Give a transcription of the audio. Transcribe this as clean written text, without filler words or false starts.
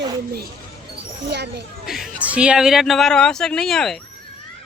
શિયા વિરાટનો વારો આવશે કે નહીં આવે?